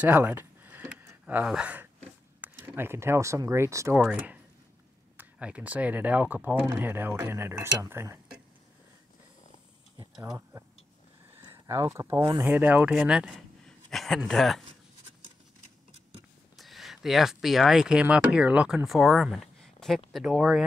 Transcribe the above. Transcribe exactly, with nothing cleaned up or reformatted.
Sell it. Uh, I can tell some great story. I can say that Al Capone hid out in it or something. You know, Al Capone hid out in it, and uh, the F B I came up here looking for him and kicked the door in.